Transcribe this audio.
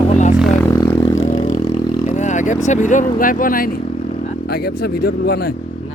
Last হয়। এনে আগে পিছে ভিডিঅ'ত ওলাই পোৱা নাই নি? আগে পিছে ভিডিঅ'ত ওলোৱা নাই?